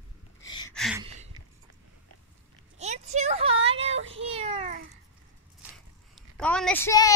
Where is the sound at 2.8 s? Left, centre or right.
Centre.